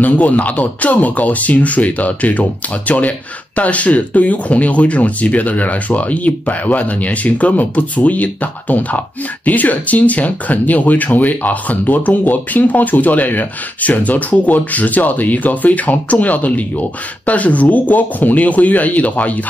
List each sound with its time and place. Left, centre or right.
0.0 s speech: left